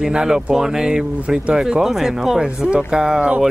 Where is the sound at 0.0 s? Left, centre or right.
Centre.